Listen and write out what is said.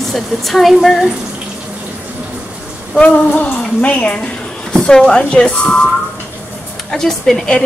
Set the timer. Oh man. So I just been editing.